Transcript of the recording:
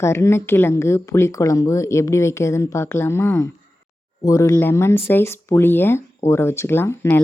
கருணக்கிழங்கு புளிக்குழம்பு எப்படி வைக்கிறதுன்னு பார்க்கலாமா? ஒரு லெமன் சைஸ் புளியை ஊற வச்சுக்கலாம்.